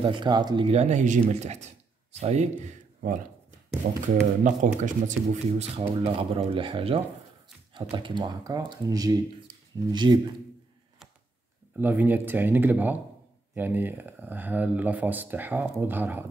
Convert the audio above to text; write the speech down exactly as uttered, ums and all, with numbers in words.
الكاعط اللي قلعناه يجي من تحت. Ça y est، voilà. Donc نقوه كاش ما تصيبو فيه وسخة ولا غبرة ولا حاجة. نحطها كيما هكا، نجي نجيب la vignette تاعي نقلبها، يعني ها la face تاعها وظهرها.